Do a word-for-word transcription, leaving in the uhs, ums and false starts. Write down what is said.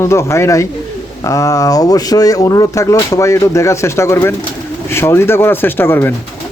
হয় নাই। অবশ্যই অনুরোধ থাকলেও সবাই একটু দেখার চেষ্টা করবেন, সহযোগিতা করার চেষ্টা করবেন।